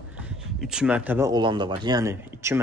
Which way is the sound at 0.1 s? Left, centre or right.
Centre.